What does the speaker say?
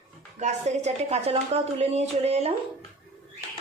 গাছ থেকে চারটে কাঁচা লঙ্কাও তুলে নিয়ে চলে এলাম।